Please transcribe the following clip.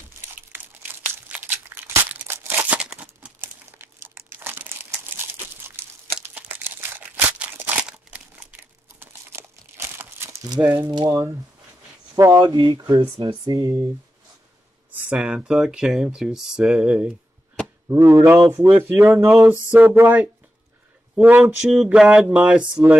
Then one foggy Christmas Eve, Santa came to say, Rudolph, with your nose so bright, won't you guide my sleigh?